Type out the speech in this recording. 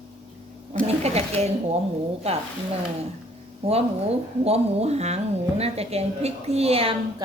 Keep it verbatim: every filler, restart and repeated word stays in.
วันนี้ก็จะแกงหัวหมูกับเนอ หัวหมู หัวหมูหางหมูน่าจะแกงพริกเทียม